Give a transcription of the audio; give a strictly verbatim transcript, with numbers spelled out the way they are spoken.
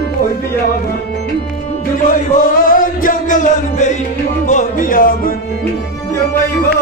Biyaban. Dimay var janglan bey biyaban. Dimay.